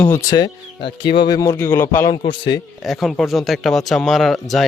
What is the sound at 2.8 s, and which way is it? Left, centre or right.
Speech, centre.